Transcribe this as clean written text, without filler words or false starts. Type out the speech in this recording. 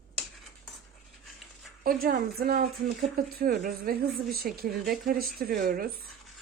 Ocağımızın altını kapatıyoruz ve hızlı bir şekilde karıştırıyoruz.